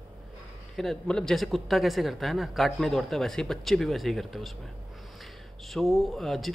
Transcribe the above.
ठीक है ना। मतलब जैसे कुत्ता कैसे करता है ना, काटने दौड़ता है, वैसे ही बच्चे भी वैसे ही करते हैं उसमें। सो।